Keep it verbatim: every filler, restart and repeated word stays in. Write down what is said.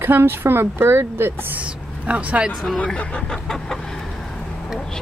Comes from a bird that's outside somewhere.